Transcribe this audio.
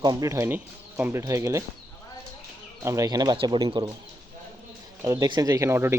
Complete হয়নি, complete হয়ে গেলে আমরা এখানে বাচ্চা বোর্ডিং করব। তারপর দেখছেন যে এখানে অটো।